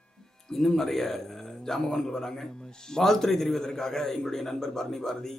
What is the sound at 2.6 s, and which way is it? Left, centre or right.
Speech, left.